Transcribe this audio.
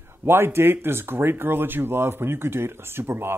Why date this great girl that you love when you could date a supermodel?